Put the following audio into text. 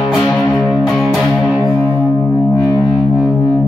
(no speech)